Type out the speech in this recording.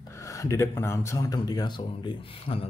Detect பண்ண ஆரம்பிச்சிடும் ஆட்டோமேட்டிக்காக. ஸோ அப்படி அதனால்.